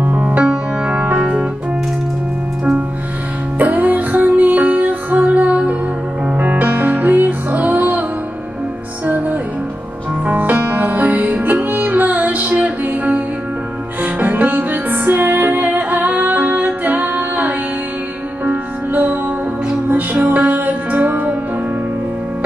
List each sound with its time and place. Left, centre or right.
0.0 s music: right
3.5 s music: right
9.0 s music: right